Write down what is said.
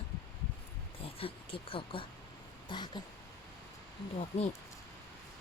แตกหัก เก็บเข้าก็ตากัน ดอกนี่